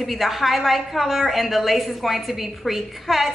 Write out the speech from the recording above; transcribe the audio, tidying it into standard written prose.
To be the highlight color, and the lace is going to be pre-cut.